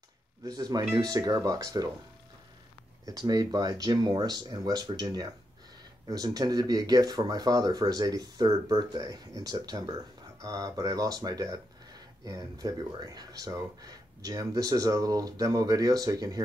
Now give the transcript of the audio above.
This is my new cigar box fiddle. It's made by Jim Morris in West Virginia. It was intended to be a gift for my father for his 83rd birthday in September, but I lost my dad in February. So, Jim, this is a little demo video so you can hear.